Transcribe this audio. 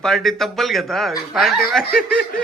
Party तब्बल घेता party.